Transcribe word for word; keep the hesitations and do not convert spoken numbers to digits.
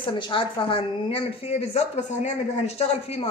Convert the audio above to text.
مش عارفه هنعمل فيه إيه بالظبط، بس هنعمل هنشتغل فيه مع.